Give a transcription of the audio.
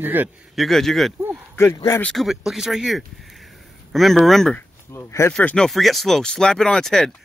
You're good. You're good. You're good. Good. Grab it. Scoop it. Look, it's right here. Remember, remember. Slow. Head first. No, forget slow. Slap it on its head.